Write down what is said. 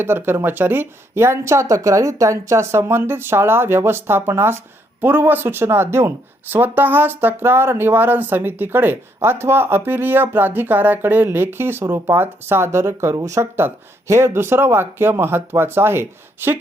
कर्मचारी यांच्या तक्रारी त्यांच्या संबंधित शाळा व्यवस्थापनास पूर्वसूचना देऊन स्वतःच तक्रार निवारण समितीकडे अथवा अपिलीय प्राधिकाऱ्याकडे लेखी स्वरूपात सादर करू शकतात. हे दुसरं वाक्य महत्त्वाचं आहे.